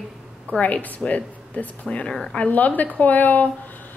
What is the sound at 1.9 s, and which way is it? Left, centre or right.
Speech, left.